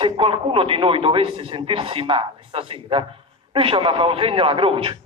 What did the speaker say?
Se qualcuno di noi dovesse sentirsi male stasera, noi ci abbiamo fare un segno alla croce.